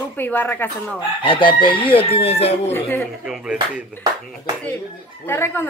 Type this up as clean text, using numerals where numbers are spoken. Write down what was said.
Lupe Ibarra Casanova. Hasta apellido tiene esa burra. Completito. Sí, está reconocido.